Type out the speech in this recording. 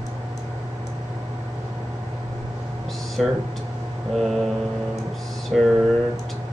Cert.